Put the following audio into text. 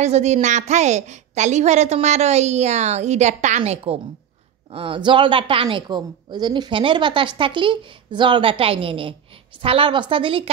যদি না থাকে তাহলে পরে তোমার ওই ইটা টানে কম, জলটা টানে কম। ওই জন্য ফ্যানের বাতাস থাকলে জলটা টাইনে নে, সালার বস্তা দিলি।